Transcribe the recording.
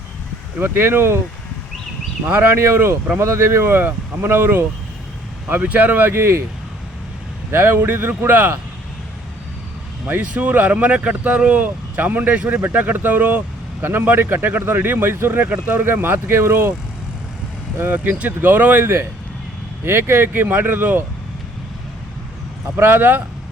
ಇವತ್ತೇನು ಮಹಾರಾಣಿಯವರು ಪ್ರಮೋದಾದೇವಿ ಅಮ್ಮನವರು ಆ ವಿಚಾರವಾಗಿ ದ್ಯಾವೆ ಹೂಡಿದ್ರು ಕೂಡ ಮೈಸೂರು ಅರಮನೆ ಕಟ್ತಾರು, ಚಾಮುಂಡೇಶ್ವರಿ ಬೆಟ್ಟ ಕಟ್ತವ್ರು, ಕನ್ನಂಬಾಡಿ ಕಟ್ಟೆ ಕಟ್ತಾವ್ರು, ಇಡೀ ಮೈಸೂರನ್ನೇ ಕಟ್ತವ್ರಿಗೆ ಮಾತಿಗೆ ಇವರು ಕಿಂಚಿತ್ ಗೌರವ ಇಲ್ಲದೆ ಏಕಏಕಿ ಮಾಡಿರೋದು ಅಪರಾಧ.